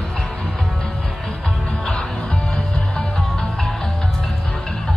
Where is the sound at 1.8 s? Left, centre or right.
Left.